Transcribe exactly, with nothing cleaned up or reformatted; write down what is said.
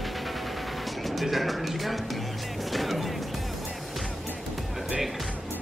Is that her Instagram? I think.